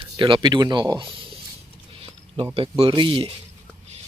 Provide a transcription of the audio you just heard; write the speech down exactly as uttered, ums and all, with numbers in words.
เดี๋ยวเราไปดูหน่อ หน่อแบล็คเบอร์รี่